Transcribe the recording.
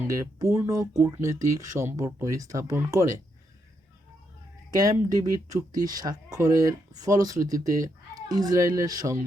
পূর্ণ কূটনৈতিক সম্পর্ক স্থাপন করে। ক্যাম্প ডেভিড চুক্তি স্বাক্ষরের ফলশ্রুতিতে ইসরায়েলের সঙ্গে।